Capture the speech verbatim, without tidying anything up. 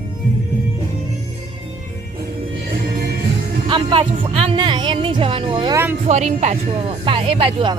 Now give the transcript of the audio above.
આમ પાછું આમ ના, એમ નહીં જવાનું હવે, આમ ફરીને પાછું હવે પા- એ બાજુ આવવાનું.